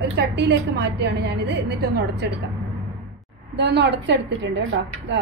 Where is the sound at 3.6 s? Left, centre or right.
Right.